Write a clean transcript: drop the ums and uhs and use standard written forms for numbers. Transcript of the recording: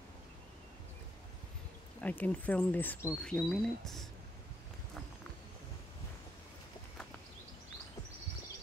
I can film this for a few minutes.